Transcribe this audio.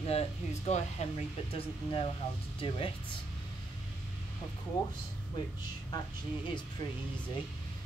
Who's got a Henry but doesn't know how to do it, of course, which actually is pretty easy.